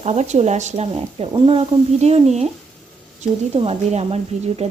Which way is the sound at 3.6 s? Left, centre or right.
Right.